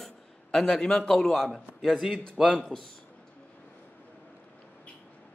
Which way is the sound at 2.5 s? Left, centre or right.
Centre.